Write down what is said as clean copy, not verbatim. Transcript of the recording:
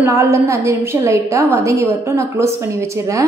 4லேருந்து 5 நிமிஷம் லைட்டாக வதங்கி வரட்டும். நான் க்ளோஸ் பண்ணி வச்சிடுறேன்.